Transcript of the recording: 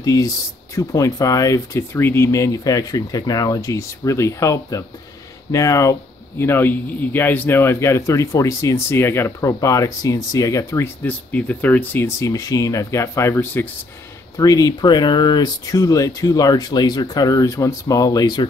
These 2.5 to 3D manufacturing technologies really help them. Now, you know, you guys know I've got a 3040 CNC, I got a Probotics CNC, I got three, this would be the third CNC machine. I've got 5 or 6 3D printers, two large laser cutters, one small laser